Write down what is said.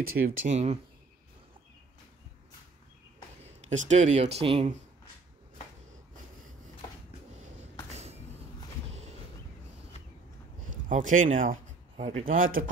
YouTube team. The studio team. Okay, now. Alright, we're gonna have to.